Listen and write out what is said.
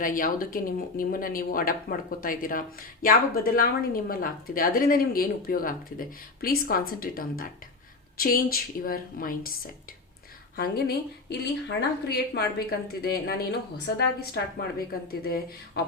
ಯಾವುದಕ್ಕೆ ನಿಮ್ಮನ್ನು ನೀವು ಅಡಾಪ್ಟ್ ಮಾಡ್ಕೋತಾ ಇದ್ದೀರಾ, ಯಾವ ಬದಲಾವಣೆ ನಿಮ್ಮಲ್ಲಿ ಆಗ್ತಿದೆ, ಅದರಿಂದ ನಿಮ್ಗೆ ಏನು ಉಪಯೋಗ ಆಗ್ತಿದೆ? Please concentrate on that. Change your mindset. ಹಾಗೆಯೇ ಇಲ್ಲಿ ಹಣ ಕ್ರಿಯೇಟ್ ಮಾಡಬೇಕಂತಿದೆ, ನಾನೇನೋ ಹೊಸದಾಗಿ ಸ್ಟಾರ್ಟ್ ಮಾಡಬೇಕಂತಿದೆ.